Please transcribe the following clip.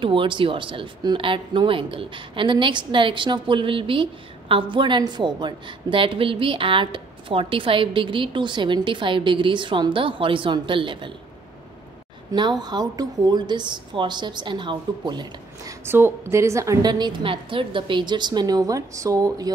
Towards yourself at no angle. And the next direction of pull will be upward and forward. That will be at 45 degree to 75 degrees from the horizontal level. Now how to hold this forceps and how to pull it. So there is an underneath method, the Paget's maneuver. So